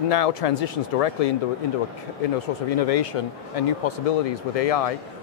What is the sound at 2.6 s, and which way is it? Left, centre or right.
Speech, left.